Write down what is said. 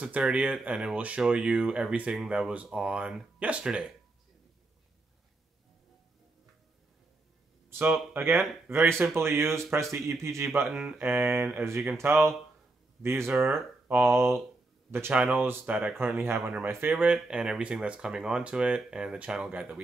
The 30th, and it will show you everything that was on yesterday. So again, very simple to use. Press the EPG button, and as you can tell, these are all the channels that I currently have under my favorite and everything that's coming onto it and the channel guide that we